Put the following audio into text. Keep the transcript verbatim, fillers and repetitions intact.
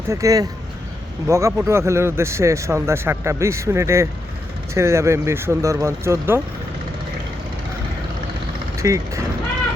থেকে বগা পটুয়াখালীর উদ্দেশ্যে সন্ধ্যা সাতটা বিশ মিনিটে ছেড়ে যাবে এমভি সুন্দরবন চোদ্দো। ঠিক।